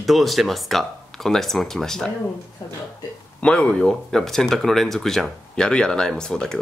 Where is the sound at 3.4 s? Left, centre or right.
Centre.